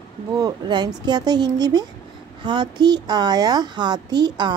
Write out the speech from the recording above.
वो राइम्स क्या था हिंदी में? हाथी आया हाथी।